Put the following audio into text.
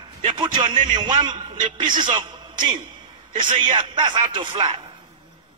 They put your name in one the pieces of tin. They say, yeah, that's how to fly.